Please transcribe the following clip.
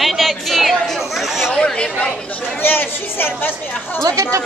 Ain't that cute? Yeah, she said it must be a Look at the